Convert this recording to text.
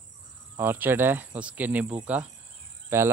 Orchard है उसके नींबू का पहला।